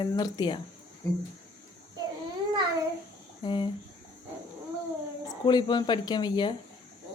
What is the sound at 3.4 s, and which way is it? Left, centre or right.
Speech, centre.